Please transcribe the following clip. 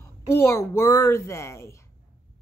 Or were they?